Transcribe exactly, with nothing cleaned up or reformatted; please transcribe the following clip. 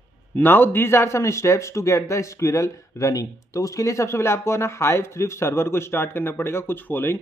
Now these are some steps to get the Squirrel running. तो उसके लिए सबसे पहले आपको ना hive thrift server को स्टार्ट करना पड़ेगा कुछ फॉलोइंग।